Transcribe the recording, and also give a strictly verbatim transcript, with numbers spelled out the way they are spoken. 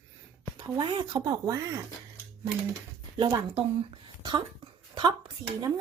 เพราะว่าเขาบอกว่า มันระหว่างตรง top top สีน้ำเงิน